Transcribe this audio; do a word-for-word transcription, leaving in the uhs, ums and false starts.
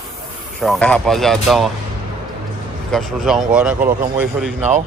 Chama. É, rapaziada, então, ó. Picachouzão agora, nós colocamos o eixo original.